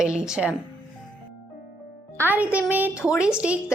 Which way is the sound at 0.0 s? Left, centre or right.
Centre.